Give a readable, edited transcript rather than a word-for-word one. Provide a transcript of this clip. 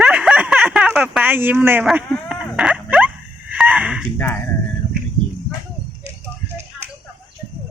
ป๊าป๊ายิ้มเลยว่ะ น้องกินได้นะน้องไม่กิน